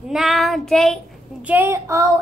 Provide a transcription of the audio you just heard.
Now J O.